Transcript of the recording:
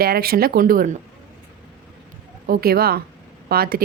டைரெக்ஷனில் கொண்டு வரணும். ஓகேவா? பார்த்துட்டே.